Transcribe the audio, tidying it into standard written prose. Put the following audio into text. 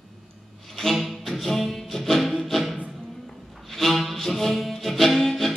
(no speech)